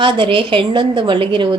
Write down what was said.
ಆದರೆ ಹೆಣ್ಣೊಂದು ಮಲಗಿರುವುದು.